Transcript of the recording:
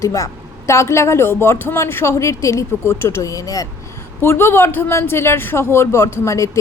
প্রতিমা তাক লাগালো বর্ধমান শহরের তেলিপুকুর টোটো ইউনিয়ন। পূর্ব বর্ধমান জেলার শহর বর্ধমানের।